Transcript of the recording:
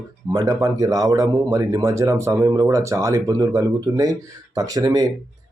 మండపానికి రావడము, మరి నిమజ్జనం సమయంలో కూడా చాలా ఇబ్బందులు కలుగుతున్నాయి. తక్షణమే.